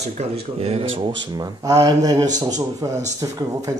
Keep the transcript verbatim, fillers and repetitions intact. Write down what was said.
Gun he's got there, Yeah, that's awesome, man. And then there's some sort of uh, certificate of